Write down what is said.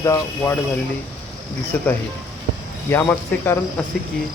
वाढ झालेली दिसत आहे. यामागचे कारण असे की.